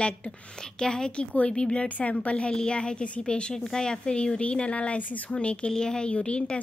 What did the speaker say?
क्या है कि कोई भी ब्लड सैंपल है लिया है किसी पेशेंट का, या फिर यूरिन एनालिसिस होने के लिए है, यूरिन टेस्ट।